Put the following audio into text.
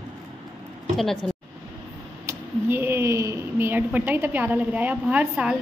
चलो चलो। ये मेरा दुपट्टा इतना प्यारा लग रहा है। अब हर साल।